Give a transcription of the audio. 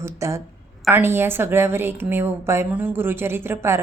होतात. आणि या सगळ्यावर एकमेव उपाय म्हणून गुरुचरित्र पारायण.